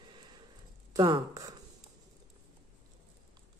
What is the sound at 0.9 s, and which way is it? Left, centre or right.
Speech, centre.